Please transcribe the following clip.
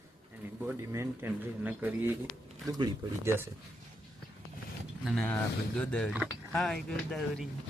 એની body maintain રહે, નકર એ દુબળી પડી જશે. અને આ આપણી ગોદાવરી. હાય ગોદાવરી.